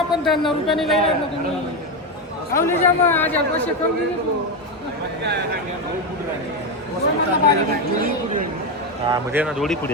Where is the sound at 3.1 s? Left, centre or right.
Centre.